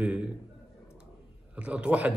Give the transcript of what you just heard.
تروح.